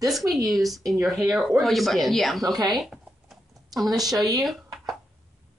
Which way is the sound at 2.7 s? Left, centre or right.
Centre.